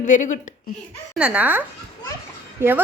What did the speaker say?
Very good. నానా ఎవరు?